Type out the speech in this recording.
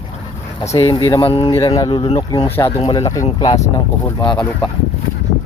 Kasi hindi naman nila nalulunok yung masyadong malalaking klase ng kuhol, mga kalupa.